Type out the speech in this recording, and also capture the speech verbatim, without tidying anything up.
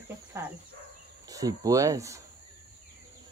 Quetzal. Sí, pues.